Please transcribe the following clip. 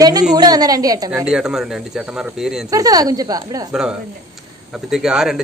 കൂടെ വന്ന രണ്ട് ചേട്ടന്മാരുണ്ട്. രണ്ട് ചേട്ടന്മാരുടെ പേര് ഞാൻ ഇവിടെ വാ. അപ്പത്തേക്ക് ആ രണ്ട്.